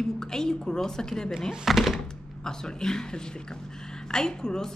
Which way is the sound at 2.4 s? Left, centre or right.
Centre.